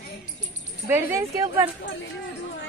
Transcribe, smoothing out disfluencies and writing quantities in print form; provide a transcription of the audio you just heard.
बैठ जाए इसके ऊपर।